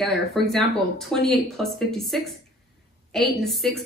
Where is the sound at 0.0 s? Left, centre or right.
Centre.